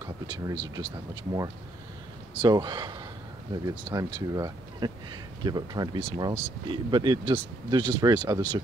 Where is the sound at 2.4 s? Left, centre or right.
Centre.